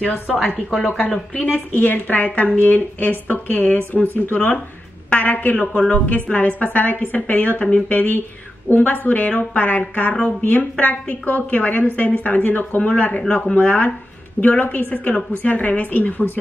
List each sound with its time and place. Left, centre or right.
0.7 s speech: centre
1.5 s a woman's voice: left
7.9 s a woman's voice: left